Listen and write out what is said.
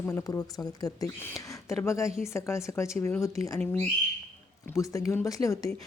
मनपूर्वक स्वागत करते. तर बघा, ही सकाळ सकाळची वेळ होती आणि मी पुस्तक घेऊन बसले होते.